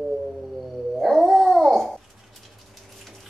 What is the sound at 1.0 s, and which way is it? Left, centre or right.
Babbling, centre.